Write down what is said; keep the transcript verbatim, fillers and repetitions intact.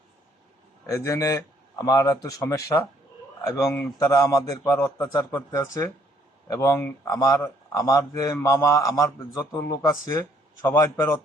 এই জন্যে আমার এত সমস্যা এবং তারা আমাদের পর অত্যাচার করতে আছে এবং আমার আমার যে মামা, আমার যত লোক আছে সবাই পর।